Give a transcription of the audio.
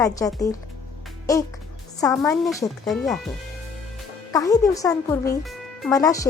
राज्यातील एक सामान्य शेतकरी आहे. काही दिवसांपूर्वी मला.